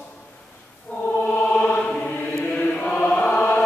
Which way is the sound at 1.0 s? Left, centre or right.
Left.